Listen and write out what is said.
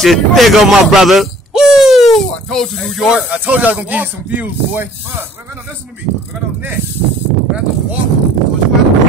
There go my brother. Woo! I told you, New York. I told you I was gonna give you some views, boy. Listen to me. I got no neck. I have to walk. So you have to